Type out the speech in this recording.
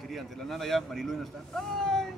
Ante la nada ya Marilu no está. ¡Ay!